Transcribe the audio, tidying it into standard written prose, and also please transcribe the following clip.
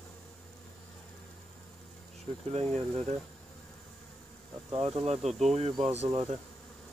Sökülen yerlere, hatta arılar da doğuyor bazıları.